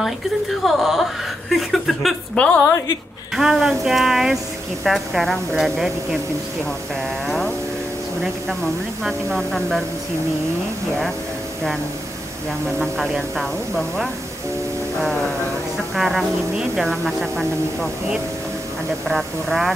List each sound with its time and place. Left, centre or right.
0.0 s speech: centre
2.3 s a woman's voice: centre
2.6 s a woman's voice: left
3.3 s speech: centre
7.2 s a sound: centre
9.0 s speech: centre
12.7 s speech: centre
15.9 s speech: centre
19.0 s speech: centre